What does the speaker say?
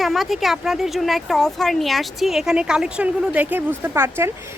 জামা থেকে আপনাদের জন্য একটা অফার নিয়ে আসছি। এখানে কালেকশনগুলো দেখে বুঝতে পারছেন।